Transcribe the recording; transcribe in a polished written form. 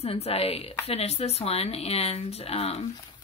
Since I finished this one, and